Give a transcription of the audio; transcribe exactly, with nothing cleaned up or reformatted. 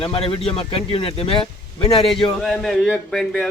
અમારા વિડીયોમાં કન્ટિન્યુ તમે બના રહેજો. અમે વિવેકભાઈ બે.